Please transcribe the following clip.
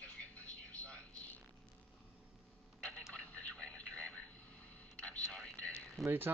Let me put it this way, Mr. Amer. I'm sorry, Dave. How many times?